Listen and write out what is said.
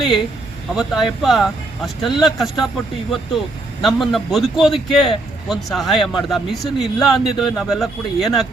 ಅವತ್ತು ಅಯ್ಯಪ್ಪ ಅಷ್ಟೆಲ್ಲ ಕಷ್ಟಪಟ್ಟು ಇವತ್ತು ನಮ್ಮನ್ನು ಬದುಕೋದಕ್ಕೆ ಒಂದು ಸಹಾಯ ಮಾಡ್ದ. ಮೀಸಲು ಇಲ್ಲ ಅಂದಿದ್ರೆ ನಾವೆಲ್ಲ ಕೂಡ ಏನಾಗ್ತಾ.